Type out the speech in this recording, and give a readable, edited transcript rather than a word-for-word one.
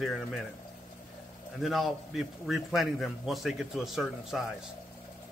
Here in a minute. And then I'll be replanting them once they get to a certain size.